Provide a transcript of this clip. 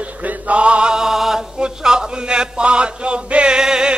खिसाल। कुछ अपने पांचों बे।